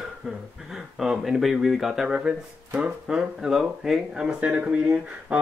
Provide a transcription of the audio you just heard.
Anybody really got that reference? Huh? Huh? Hello? Hey, I'm a stand-up comedian.